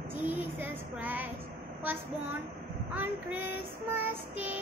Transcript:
Jesus Christ was born on Christmas Day.